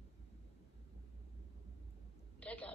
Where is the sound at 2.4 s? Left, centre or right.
Centre.